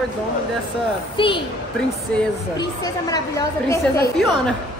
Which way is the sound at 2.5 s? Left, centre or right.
Centre.